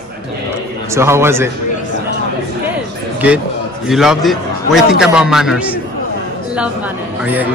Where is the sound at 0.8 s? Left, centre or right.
Centre.